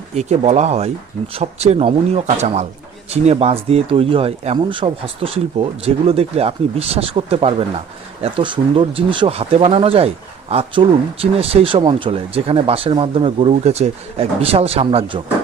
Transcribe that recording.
একে বলা হয় সবচেয়ে নমনীয় কাঁচামাল। চীনে বাঁশ দিয়ে তৈরি হয় এমন সব হস্তশিল্প যেগুলো দেখলে আপনি বিশ্বাস করতে পারবেন না এত সুন্দর জিনিসও হাতে বানানো যায়। আর চলুন চীনের সেই সব অঞ্চলে যেখানে বাঁশের মাধ্যমে গড়ে উঠেছে এক বিশাল সাম্রাজ্য।